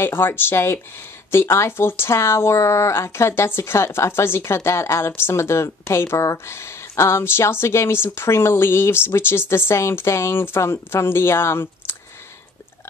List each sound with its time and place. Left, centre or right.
0.0 s speech: left